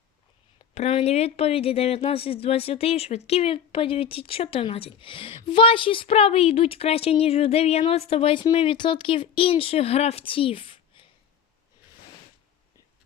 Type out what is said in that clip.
Правильні відповіді 19 з 20, швидкі відповіді 14. Ваші справи йдуть краще, ніж у 98% інших гравців.